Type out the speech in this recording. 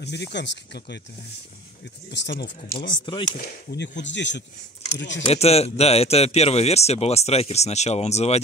Американский какая-то постановка была. Страйкер. У них вот здесь вот рычажок. Это, да, это первая версия была Страйкер сначала. Он заводил.